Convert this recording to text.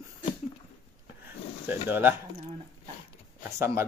Cek doh lah. Asam.